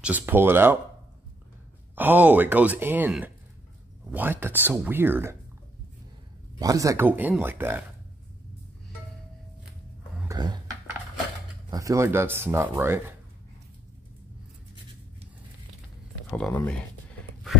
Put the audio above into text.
Just pull it out. Oh, it goes in. What? That's so weird. Why does that go in like that? Okay. I feel like that's not right. Hold on, let me.